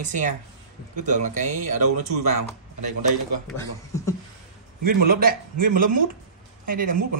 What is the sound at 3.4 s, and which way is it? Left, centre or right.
Speech, centre.